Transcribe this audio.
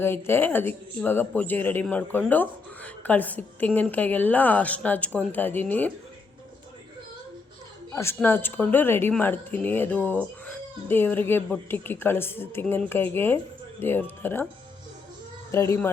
ಐತೆ. ಅದಕ್ಕೆ ಇವಾಗ ಪೂಜೆಗೆ ರೆಡಿ ಮಾಡಿಕೊಂಡು ಕಳ್ಸಿ ತೆಂಗಿನಕಾಯಿಗೆಲ್ಲ ಅರ್ಶಿನ ಹಚ್ಕೊತಾ ಇದ್ದೀನಿ. ಅರ್ಶಿನ ಹಚ್ಕೊಂಡು ರೆಡಿ ಮಾಡ್ತೀನಿ. ಅದು ದೇವರಿಗೆ ಬೊಟ್ಟಿಕ್ಕಿ ಕಳಿಸಿ ತೆಂಗಿನಕಾಯಿಗೆ ದೇವ್ರ ಥರ ರೆಡಿ.